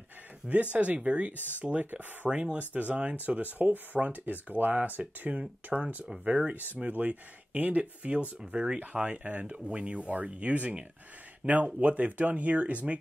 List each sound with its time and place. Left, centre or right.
0.5 s speech: right
1.3 s speech: left
1.6 s speech: right